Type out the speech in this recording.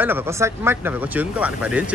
Là phải có sách, mách là phải có chứng, các bạn phải đến.